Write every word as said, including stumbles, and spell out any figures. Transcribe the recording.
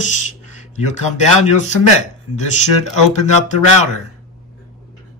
You'll come down, you'll submit. This should open up the router.